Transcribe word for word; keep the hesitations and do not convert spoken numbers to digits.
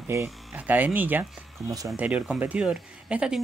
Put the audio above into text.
A cadenilla, como su anterior competidor, esta tiene